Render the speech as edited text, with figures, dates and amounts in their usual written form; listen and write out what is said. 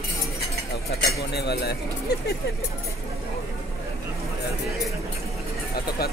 अब खत्म होने वाला है। ठीक है, अब तो।